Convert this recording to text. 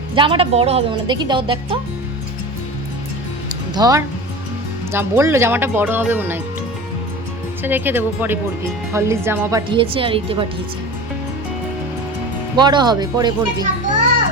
জামাটা বড় হবে মনে হয়। দেখি দাও, দেখ তো, ধর। যা বললো জামাটা বড় হবে মনে হয় একটু। সে রেখে দেবো, পরে পরবি। হরলিক্স জামা পাঠিয়েছে আর ইতে পাঠিয়েছে, বড় হবে, পরে পরবি।